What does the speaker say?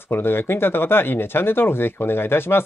この動画が役に立った方は、いいね、チャンネル登録ぜひお願いいたします。